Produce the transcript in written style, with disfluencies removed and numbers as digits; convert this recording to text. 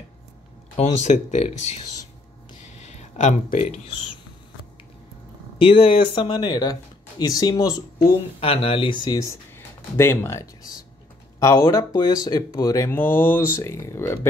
11 tercios amperios. Y de esta manera hicimos un análisis de mallas. Ahora pues podremos ver.